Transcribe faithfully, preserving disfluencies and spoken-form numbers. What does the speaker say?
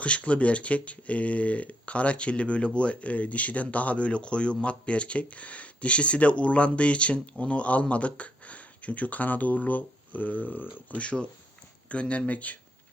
Yakışıklı bir erkek. E, kara kirli böyle bu e, dişiden daha böyle koyu mat bir erkek. Dişisi de uğurlandığı için onu almadık. Çünkü kanadı uğurlu e, kuşu göndermek.